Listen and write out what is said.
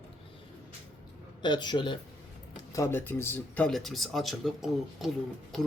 Evet, şöyle tabletimiz açıldı. Kuru.